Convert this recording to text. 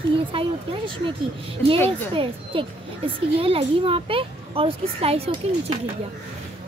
ये साइड होती है ना चश्मे की, ये इस पे स्टिक इसकी ये लगी वहाँ पे और उसकी स्लाइस होके नीचे गिर गया।